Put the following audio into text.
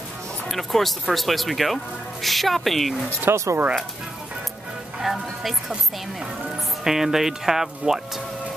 And of course, the first place we go, shopping. So tell us where we're at. A place called Sam Newton's. And they have what?